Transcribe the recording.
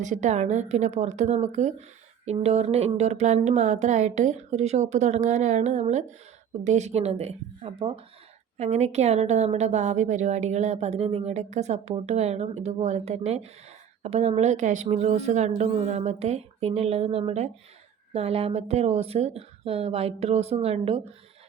വിചാരിച്ചിട്ടാണ്. പിന്നെ പുറത്ത് നമുക്ക് ഇൻഡോർ പ്ലാന്റിന് മാത്രമായിട്ട് ഒരു ഷോപ്പ് തുടങ്ങാനാണ് നമ്മൾ ഉദ്ദേശിക്കുന്നത്. അപ്പോൾ അങ്ങനെയൊക്കെയാണ് കേട്ടോ നമ്മുടെ ഭാവി പരിപാടികൾ. അപ്പോൾ അതിന് നിങ്ങളുടെയൊക്കെ സപ്പോർട്ട് വേണം ഇതുപോലെ തന്നെ. അപ്പോൾ നമ്മൾ കാശ്മീർ റോസ് കണ്ടു മൂന്നാമത്തെ. പിന്നെ ഉള്ളത് നമ്മുടെ നാലാമത്തെ റോസ് വൈറ്റ് റോസും കണ്ടു.